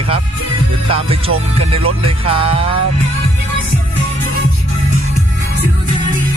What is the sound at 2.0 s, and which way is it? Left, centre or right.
Music, centre.